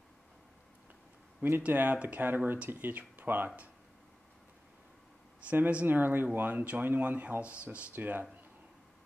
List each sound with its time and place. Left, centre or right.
1.7 s speech: right
2.2 s speech: right
3.4 s speech: right
5.5 s speech: right
5.9 s speech: right